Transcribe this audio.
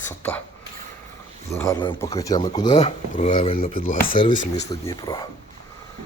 Красота. За гарними покриттями куди? Правильно, Підлога сервіс, місто Дніпро.